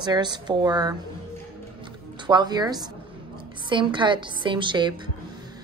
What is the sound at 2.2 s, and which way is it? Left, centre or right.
A woman's voice, centre.